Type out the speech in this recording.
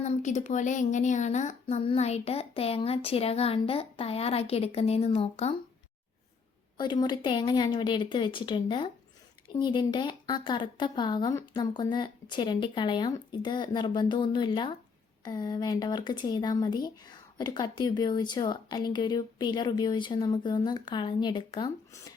നമുക്കിതുപോലെ എങ്ങനെയാണ് നന്നായിട്ട് തേങ്ങ ചിരകാണ്ട് തയ്യാറാക്കി എടുക്കുന്നതെന്ന് നോക്കാം. ഒരു മുറി തേങ്ങ ഞാനിവിടെ എടുത്ത് വെച്ചിട്ടുണ്ട്. ഇനി ഇതിന്റെ ആ കറുത്ത ഭാഗം നമുക്കൊന്ന് ചിരണ്ടി കളയാം. ഇത് നിർബന്ധമൊന്നുമില്ല, വേണ്ടവർക്ക് ചെയ്താൽ മതി. ഒരു കത്തി ഉപയോഗിച്ചോ അല്ലെങ്കിൽ ഒരു പീലർ ഉപയോഗിച്ചോ നമുക്കിതൊന്ന് കളഞ്ഞെടുക്കാം.